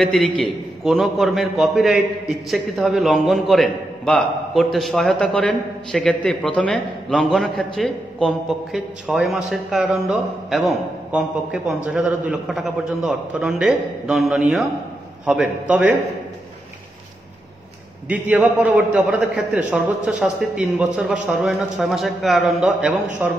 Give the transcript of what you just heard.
ব্যতিরেকে কোনো কর্মের কপিরাইট ইচ্ছাকৃতভাবে লঙ্ঘন করেন বা করতে সহায়তা করেন, সেক্ষেত্রে প্রথমে লঙ্ঘনের ক্ষেত্রে কমপক্ষে 6 মাসের কারাদণ্ড এবং কমপক্ষে 50,000 2 লক্ষ টাকা পর্যন্ত অর্থদণ্ডে দণ্ডনীয় হবেন। তবে দ্বিতীয় বা পরবর্তী অপরাধের ক্ষেত্রে সর্বোচ্চ শাস্তি 3 বছর বা সর্বনিম্ন 6 মাসের কারাদণ্ড এবং